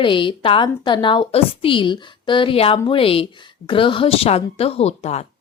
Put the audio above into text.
ताणतणाव असतील तर यामुळे ग्रह शांत होतात.